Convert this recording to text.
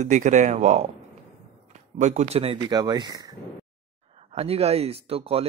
दिख रहे हैं। वाह भाई कुछ नहीं दिखा भाई। हाँ जी गाइस, तो कॉलेज।